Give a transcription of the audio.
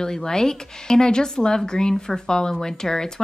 Really like. And I just love green for fall and winter. It's one